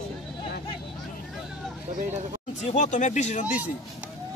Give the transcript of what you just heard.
যে প্রথম এক ডিসিশন দিছি।